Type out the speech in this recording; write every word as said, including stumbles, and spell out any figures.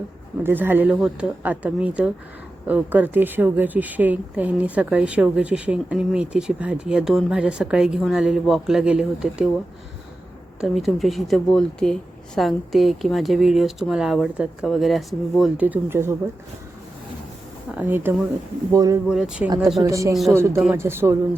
म्हणजे झालेलं होतं. आता मी इथं करते शेवग्याची शेंग. त्यांनी सकाळी शेवग्याची शेंग आणि मेथीची भाजी या दोन भाज्या सकाळी घेऊन आलेले, वॉकला गेले होते तेव्हा. तर मी तुमच्याशी इथं बोलते, सांगते की माझे व्हिडिओज तुम्हाला आवडतात का वगैरे, असं मी बोलते तुमच्यासोबत. आणि इथं मग बोलत बोलत शेंगा आता बघा, शेंगासुद्धा माझ्या सोलून.